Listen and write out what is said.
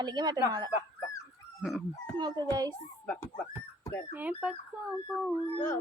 അല്ലെങ്കിൽ മറ്റന്നാളെ. നോക്ക് ഗൈസ്.